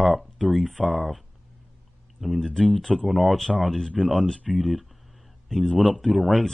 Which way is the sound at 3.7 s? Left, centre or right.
Centre.